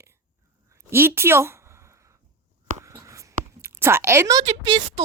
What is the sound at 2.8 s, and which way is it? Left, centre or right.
Writing, right.